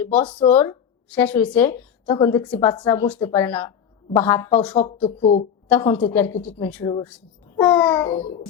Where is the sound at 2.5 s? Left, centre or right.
Centre.